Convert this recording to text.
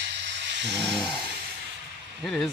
It is.